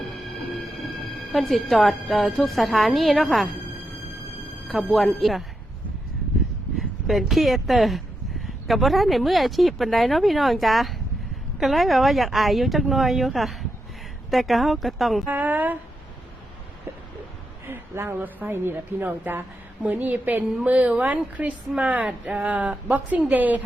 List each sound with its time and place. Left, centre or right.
0.5 s music: centre
1.3 s speech: centre
4.7 s speech: centre
6.7 s speech: centre
15.3 s a woman's voice: right
17.7 s a sound: right
18.2 s a woman's voice: right